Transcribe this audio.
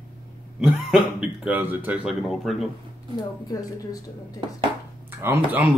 Because it tastes like an old Pringle? No, because it just doesn't taste good. I'm